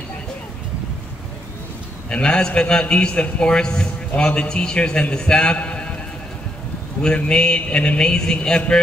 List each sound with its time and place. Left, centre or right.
2.0 s a man's voice: centre
7.0 s a man's voice: centre